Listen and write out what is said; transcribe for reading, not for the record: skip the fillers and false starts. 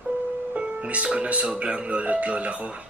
Miss ko na sobra ang lolo't lola ko.